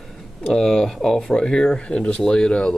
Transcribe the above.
off right here and just lay it out of the